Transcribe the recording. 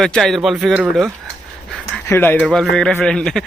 వచ్చి 5 రూపాయల ఫిగర్ వీడు 5 రూపాయల ఫిగరే ఫ్రెండ్.